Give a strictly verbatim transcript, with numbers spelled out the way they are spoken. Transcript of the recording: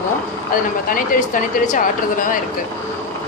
அது நம்ம தண்ணி தெளித்து தண்ணி தெளித்து ஆட்டுறதுல தான் இருக்குது.